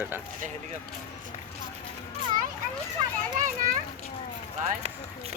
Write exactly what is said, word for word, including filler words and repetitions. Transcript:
এটা।